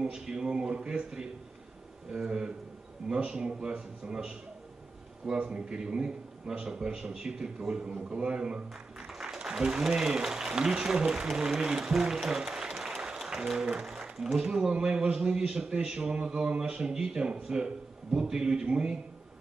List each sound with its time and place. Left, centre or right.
0.0 s a man's voice: centre
9.0 s a man's voice: centre